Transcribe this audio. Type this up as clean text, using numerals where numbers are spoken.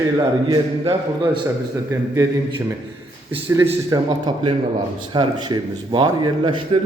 Şeyləri yerində. Burada isə bizdə dediyim kimi istilik sistemi, atoplenyalarımız, hər bir şeyimiz var, yerləşdirilir.